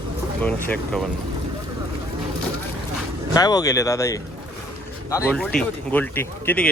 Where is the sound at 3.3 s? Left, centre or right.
Centre.